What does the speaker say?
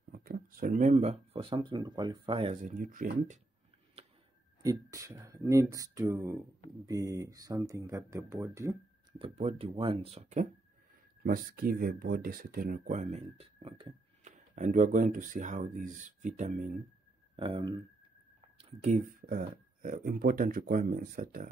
Okay, so remember, for something to qualify as a nutrient, it needs to be something that the body wants. Okay, it must give a body a certain requirement. Okay, and we're going to see how these vitamin give important requirements that